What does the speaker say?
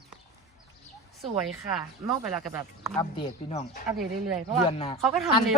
สวยค่ะมองไปแล้วก็แบบ อัปเดตพี่น้อง อัปเดตเรื่อยๆเพราะว่า เดือนหน้า เขาก็ทำเร็ว